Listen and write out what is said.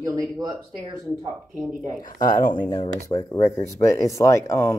You'll need to go upstairs and talk to Candy Davis. I don't need no arrest records, but it's like,